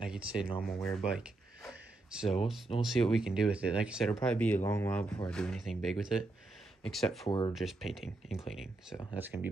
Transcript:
I could say normal wear bike. So we'll see what we can do with it. Like I said, it'll probably be a long while before I do anything big with it, except for just painting and cleaning. So that's going to be